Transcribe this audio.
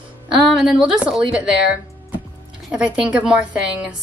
And then we'll just leave it there. If I think of more things,